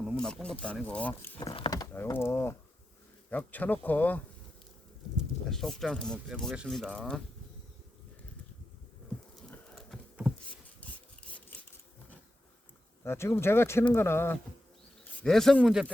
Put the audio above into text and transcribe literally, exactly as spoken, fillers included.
너무 나쁜 것도 아니고. 자, 요거 약 쳐놓고 속장 한번 빼보겠습니다. 자, 지금 제가 치는 거는 내성 문제.